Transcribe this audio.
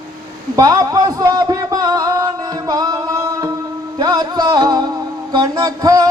बाप स्वाभिमानी बाला त्याचा कणख.